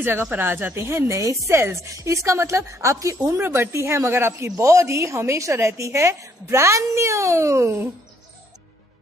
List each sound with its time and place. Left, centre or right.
0.0 s a woman's voice: right
3.3 s speech: right
4.6 s a woman's voice: right